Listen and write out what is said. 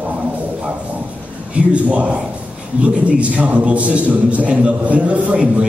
On the mobile platform. Here's why. Look at these comparable systems and the better frame rate.